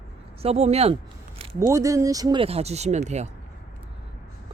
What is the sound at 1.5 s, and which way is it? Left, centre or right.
Speech, centre.